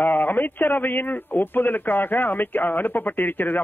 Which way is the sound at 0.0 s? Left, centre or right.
Left.